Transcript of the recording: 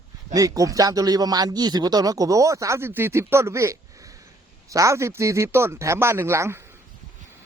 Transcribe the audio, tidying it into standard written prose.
นี่กลุ่มจามจุรีประมาณ20กว่าต้นมั้งกลุ่มโอ้30-40ต้นพี่30-40ต้น แถมบ้านหนึ่งหลัง